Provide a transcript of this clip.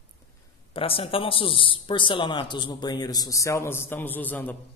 Para assentar nossos porcelanatos no banheiro social, nós estamos usando a